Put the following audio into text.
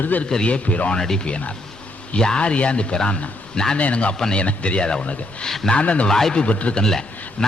பெறுதற்கரிய பிரானடி பேனார். யார் ஏன் அந்த பிரான்? நான் தான் எனக்கு அப்பன், எனக்கு தெரியாதா உனக்கு? நான் தான் அந்த வாய்ப்பு பெற்றிருக்கேன்ல.